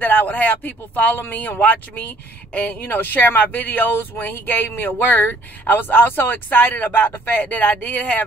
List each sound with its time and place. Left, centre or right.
0.0 s speech: left